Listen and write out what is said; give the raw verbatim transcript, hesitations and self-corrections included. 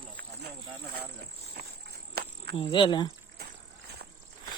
అదేలే.